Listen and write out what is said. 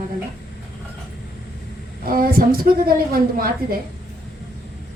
ಆಗಲ್ಲ. ಸಂಸ್ಕೃತದಲ್ಲಿ ಒಂದು ಮಾತಿದೆ.